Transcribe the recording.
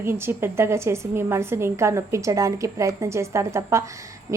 పెద్దగా చేసి మీ మనసుని ఇంకా నొప్పించడానికి ప్రయత్నం చేస్తారు తప్ప.